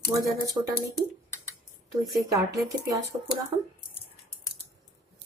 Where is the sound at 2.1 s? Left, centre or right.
Centre.